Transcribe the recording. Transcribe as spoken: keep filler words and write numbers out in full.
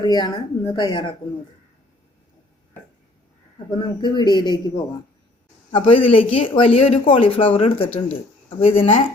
കറിയാണ് ഇന്ന് തയ്യാറാക്കുന്നത്. അപ്പോൾ നമുക്ക് വീഡിയോയിലേക്ക് പോകാം. അപ്പോൾ ഇതിലേക്ക് വലിയൊരു കോളിഫ്ലവർ എടുത്തിട്ടുണ്ട്. അപ്പോൾ ഇതിനെ